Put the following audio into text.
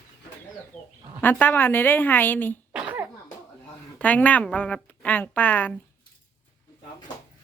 มาตามอันนี้ได้ไฮนี่ ทางน้ำอ่างปลานี่